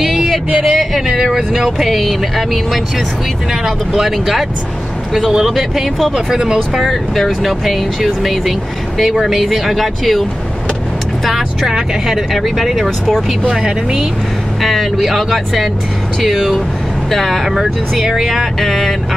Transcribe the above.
She did it and there was no pain. I mean, when she was squeezing out all the blood and guts, it was a little bit painful, but for the most part, there was no pain. She was amazing. They were amazing. I got to fast track ahead of everybody. There was 4 people ahead of me, and we all got sent to the emergency area, and